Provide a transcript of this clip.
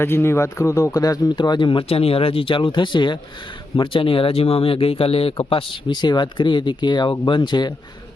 હરાજીની વાત કરું તો કદાચ મિત્રો આજે મરચાંની હરાજી ચાલુ થશે. મરચાંની હરાજીમાં અમે ગઈકાલે કપાસ વિશે વાત કરી હતી કે આવક બંધ છે.